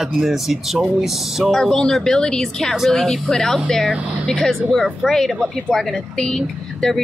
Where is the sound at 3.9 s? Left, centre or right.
Right.